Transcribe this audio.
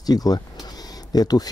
Достигла эту.